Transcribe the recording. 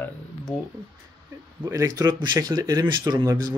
Bu elektrot bu şekilde erimiş durumda. Biz